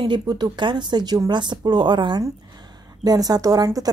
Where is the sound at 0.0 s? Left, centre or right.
Right.